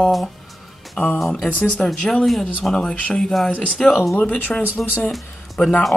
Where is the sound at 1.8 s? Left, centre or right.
Left.